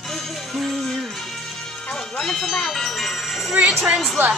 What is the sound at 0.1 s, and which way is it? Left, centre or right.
Music, centre.